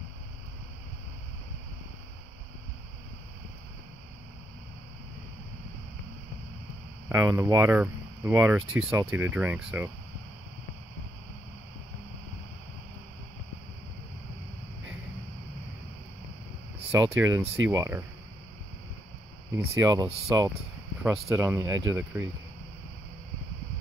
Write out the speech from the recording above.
Oh, and the water is too salty to drink, so. Saltier than seawater. You can see all the salt crusted on the edge of the creek.